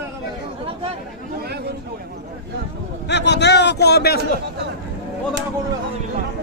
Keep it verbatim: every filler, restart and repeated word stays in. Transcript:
কত?